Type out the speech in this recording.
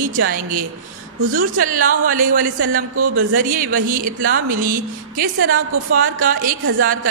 जाएंगे। हुजूर सल्लल्लाहु अलैहि वसल्लम को बज़रिए वही इतला मिली कि इस तरह कुफ़ार का 1000 का।